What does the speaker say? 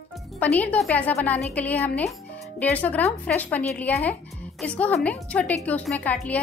पनीर दो प्याज़ा बनाने के लिए हमने 150 ग्राम फ्रेश पनीर लिया है। इसको हमने छोटे क्यूब्स में काट लिया।